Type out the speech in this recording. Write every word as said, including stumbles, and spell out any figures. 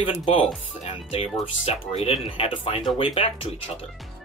Even both, and they were separated and had to find their way back to each other.